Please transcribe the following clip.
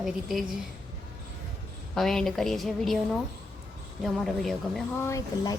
આવી રીતે જ હવે એન્ડ કરીએ છીએ વિડીયોનો. જો અમારો વિડીયો ગમ્યો હોય તો લાઈક.